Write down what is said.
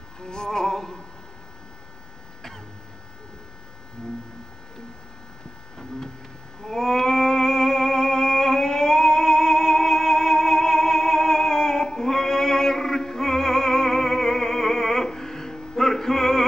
Oh, perché?